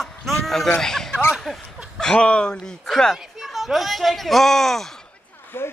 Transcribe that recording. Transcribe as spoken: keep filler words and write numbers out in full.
No, no, I'm going. Holy crap. Don't shake it. Oh.